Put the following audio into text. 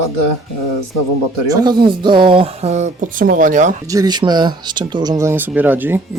Radę z nową baterią. Przechodząc do podsumowania, widzieliśmy, z czym to urządzenie sobie radzi.